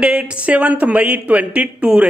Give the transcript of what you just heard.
Date 7 May 22।